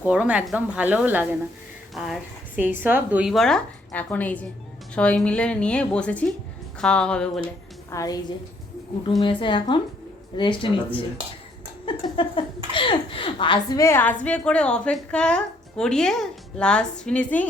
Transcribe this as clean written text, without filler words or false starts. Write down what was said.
গরম একদম ভালোও লাগে না। আর সেই সব দই বড়া এখন এই যে সবাই মিলে নিয়ে বসেছি, খাওয়া হবে বলে। আর এই যে কুটুম এসে এখন রেস্ট নিচ্ছে, আসবে আসবে করে অপেক্ষা করিয়ে লাস্ট ফিনিশিং।